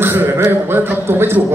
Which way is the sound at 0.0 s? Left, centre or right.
Right.